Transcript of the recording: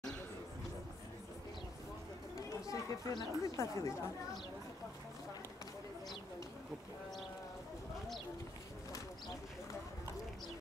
Achei que é pena. Onde é que está a Filipa?